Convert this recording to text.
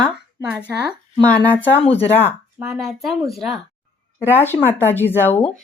माझा मानाचा मुजरा. मानाचा मुजरा. राजमाता जिजाऊ.